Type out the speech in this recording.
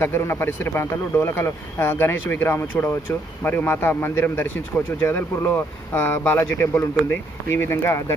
దగ్గరున్న పరిసర ప్రాంతాలు డోలకల్ గణేష్ విగ్రహం చూడవచ్చు మరియు మాతా మందిరం దర్శించుకోవచ్చు. జగదల్పూర్లో బాలాజీ టెంపుల్ ఉంటుంది. ఈ విధంగా.